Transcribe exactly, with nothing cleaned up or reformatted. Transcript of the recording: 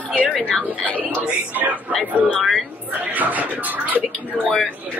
Here in L A, I've learned to ignore.